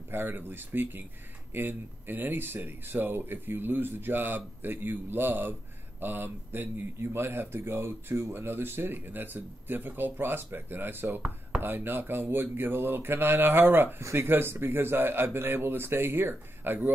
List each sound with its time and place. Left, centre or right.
0.1 s speech: right